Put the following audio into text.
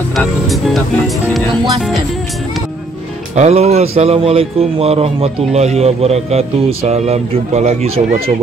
100.000 tapi isinya memuaskan. Halo, assalamualaikum warahmatullahi wabarakatuh. Salam jumpa lagi sobat-sobat.